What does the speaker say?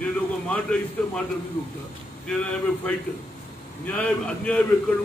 నేను ఒక మాట ఇస్తే మాట మీద ఉంటా. నేను I'm fighter. న్యాయం అన్యాయం ఎక్కడ.